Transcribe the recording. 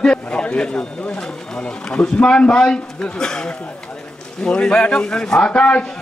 Usman Bhai, Akash.